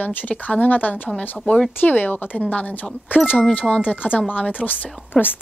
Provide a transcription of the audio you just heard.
연출이 가능하다는 점에서 멀티웨어가 된다는 점, 그 점이 저한테 가장 마음에 들었어요. 그리고